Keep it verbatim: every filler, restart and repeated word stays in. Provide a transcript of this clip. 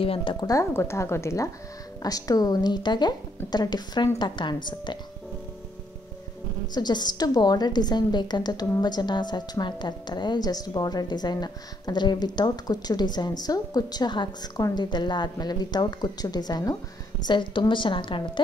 ಅಂತ ಕೂಡ ಗೊತ್ತಾಗೋದಿಲ್ಲ, ಅಷ್ಟು ನೀಟಾಗೆ ಒಂಥರ ಡಿಫ್ರೆಂಟಾಗಿ ಕಾಣಿಸುತ್ತೆ. So just border design ಬೇಕಂತ ತುಂಬ ಜನ ಸರ್ಚ್ ಮಾಡ್ತಾ ಇರ್ತಾರೆ. Just border design ಅಂದರೆ ವಿತೌಟ್ ಕುಚ್ಚು ಡಿಸೈನ್ಸು, ಕುಚ್ಚು ಹಾಕ್ಸ್ಕೊಂಡಿದ್ದೆಲ್ಲ ಆದಮೇಲೆ ವಿತೌಟ್ ಕುಚ್ಚು ಡಿಸೈನು ಸರಿ ತುಂಬ ಚೆನ್ನಾಗಿ ಕಾಣುತ್ತೆ.